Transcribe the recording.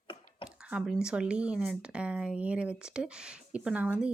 அப்படின்னு சொல்லி என்னை ஏற வச்சுட்டு இப்போ நான் வந்து.